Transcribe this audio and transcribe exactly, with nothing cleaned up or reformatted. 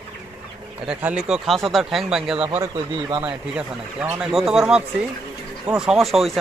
এটা খালি কো খাঁচাটা ঠ্যাং ভাঙ্গে যা পরে কই দি বানায় ঠিক আছে নাকি। এখন গতবার মাপছি কোনো সমস্যা হইছে।